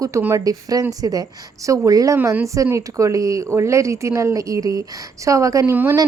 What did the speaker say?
ತುಂಬ ಡಿಫ್ರೆನ್ಸ್ ಇದೆ. ಸೊ ಒಳ್ಳೆ ಮನಸ್ಸನ್ನು ಇಟ್ಕೊಳ್ಳಿ, ಒಳ್ಳೆ ರೀತಿನಲ್ಲಿ ಇರಿ. ಸೊ ಆವಾಗ ನಿಮ್ಮನ್ನು.